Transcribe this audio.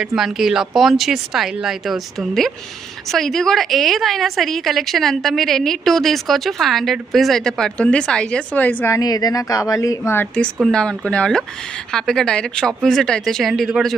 మనకి ఇలా పాంచి స్టైల్లో అయితే వస్తుంది. సో ఇది కూడా ఏదైనా సరే, ఈ కలెక్షన్ అంతా మీరు ఎనీ టూ తీసుకోవచ్చు, ₹500 అయితే పడుతుంది. సైజెస్ వైజ్ కానీ ఏదైనా కావాలి తీసుకుందాం అనుకునే వాళ్ళు హ్యాపీగా direct shop visit అయితే చేయండి. ఇది కూడా.